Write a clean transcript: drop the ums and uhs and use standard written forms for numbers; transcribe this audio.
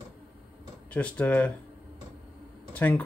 Just a 10